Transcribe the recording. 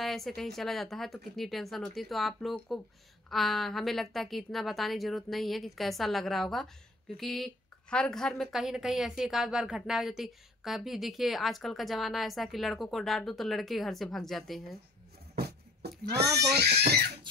ऐसे कहीं चला जाता है तो कितनी टेंशन होती है। तो आप लोगों को हमें लगता है कि इतना बताने की ज़रूरत नहीं है कि कैसा लग रहा होगा, क्योंकि हर घर में कहीं ना कहीं ऐसी एक आध बार घटना हो जाती। कभी देखिए आजकल का ज़माना ऐसा है कि लड़कों को डांट दो तो लड़के घर से भाग जाते हैं। हाँ, बहुत।